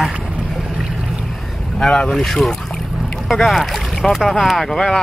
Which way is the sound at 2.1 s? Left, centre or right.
Centre.